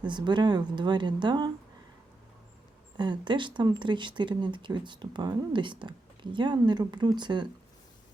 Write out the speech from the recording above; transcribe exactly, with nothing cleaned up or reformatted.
Збираю в два ряда, теж там три-чотири нитки відступаю, ну десь так. Я не роблю це.